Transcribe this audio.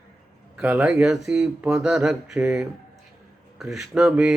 கலயசி பதரக்ஷே கிருஷ்ணமே.